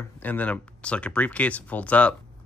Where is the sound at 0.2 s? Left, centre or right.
Centre.